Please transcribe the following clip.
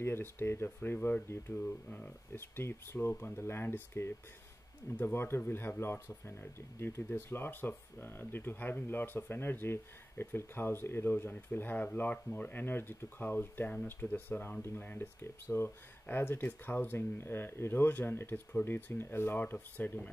Stage of river due to a steep slope on the landscape, the water will have lots of energy. Due to having lots of energy, it will cause erosion. It will have lot more energy to cause damage to the surrounding landscape. So as it is causing erosion, it is producing a lot of sediment.